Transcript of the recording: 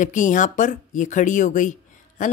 जबकि यहाँ पर ये खड़ी हो गई, है ना।